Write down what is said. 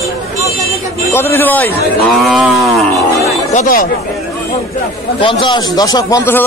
কত নিছে ভাই? কত? 50। দর্শক 50,000।